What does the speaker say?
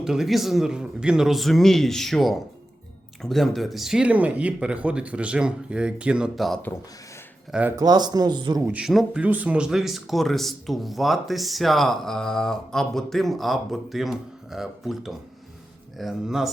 Телевізор, він розуміє, що будемо дивитись фільми, і переходить в режим кінотеатру. Класно, зручно, плюс можливість користуватися або тим, або тим пультом. На